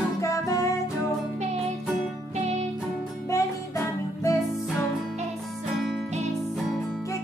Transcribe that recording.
Tu cabello, Bello, bello. Ven y dame un beso. Eso, eso. Que